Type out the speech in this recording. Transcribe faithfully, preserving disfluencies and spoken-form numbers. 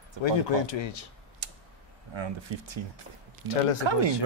When you going to age? Around the fifteenth. Tell us about Coming,